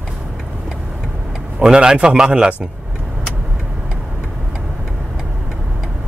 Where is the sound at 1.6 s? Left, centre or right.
Centre.